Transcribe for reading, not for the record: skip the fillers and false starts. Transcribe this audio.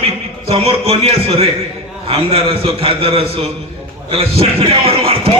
समोर कोणी असो रे, आमदार असो, खासदार असो, त्याला शट्ट्यावर मारतो.